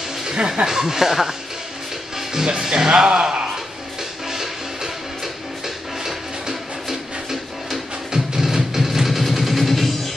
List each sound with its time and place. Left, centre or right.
0.7 s speech: centre
4.3 s music: centre
6.0 s a sound: centre